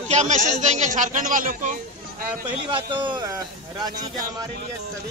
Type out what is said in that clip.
क्या मैसेज देंगे झारखंड वालों को? पहली बात तो रांची के हमारे लिए सभी।